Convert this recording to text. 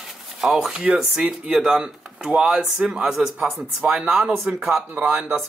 Auch hier seht ihr dann Dual SIM, also es passen zwei Nano-SIM-Karten rein. Das